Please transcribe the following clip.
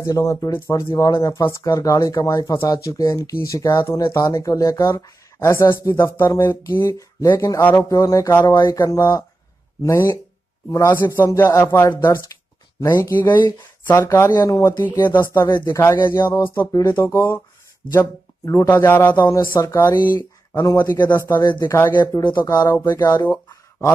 जिलों में पीड़ित फर्जीवाड़े में फंसकर गाड़ी कमाई फंसा चुके हैं। इनकी शिकायत उन्हें थाने को लेकर एसएसपी दफ्तर में की, लेकिन आरोपियों ने कार्रवाई करना नहीं मुनासिब समझा। एफआईआर दर्ज नहीं की गई। सरकारी अनुमति के दस्तावेज दिखाए गए। जी हाँ दोस्तों, पीड़ितों को जब लूटा जा रहा था उन्हें सरकारी अनुमति के दस्तावेज दिखाए गए। पीड़ितों का आरोप है कि।